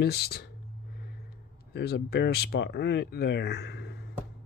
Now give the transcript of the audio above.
Missed. There's a bare spot right there.